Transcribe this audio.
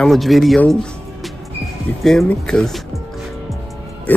Challenge videos. You feel me? Because